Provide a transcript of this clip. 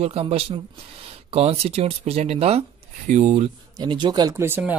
combustion constituents present in the fuel. यानी जो calculation में।